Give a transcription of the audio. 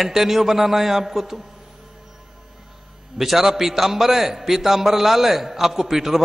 Antonio बनाना है आपको तो। बेचारा पीतांबर है, पीतांबर लाल है, आपको पीटर।